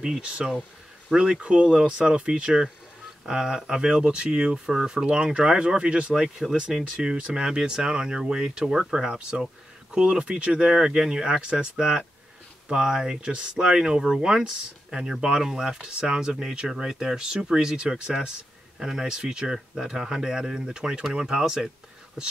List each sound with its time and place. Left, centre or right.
0.2 s speech: centre
6.2 s speech: centre
6.8 s speech: centre